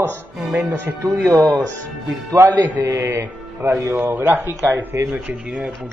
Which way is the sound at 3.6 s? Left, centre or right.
Right.